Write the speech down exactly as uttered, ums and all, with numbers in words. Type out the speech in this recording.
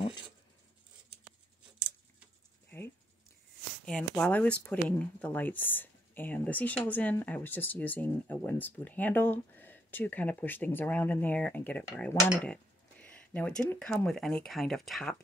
Okay. And while I was putting the lights and the seashells in, I was just using a wooden spoon handle to kind of push things around in there and get it where I wanted it. Now, it didn't come with any kind of top